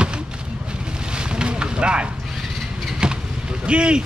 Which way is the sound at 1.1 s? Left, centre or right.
Right.